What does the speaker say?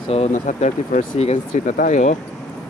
So nasa 31st Second Street na tayo.